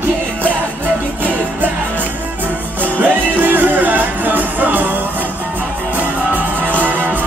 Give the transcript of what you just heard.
Get back, let me get back, baby, where I come from.